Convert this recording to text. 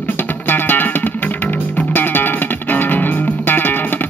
(no speech)